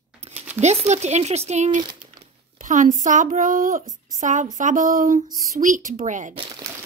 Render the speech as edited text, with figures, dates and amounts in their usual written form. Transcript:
This looked interesting. Pan Sabo sweet bread.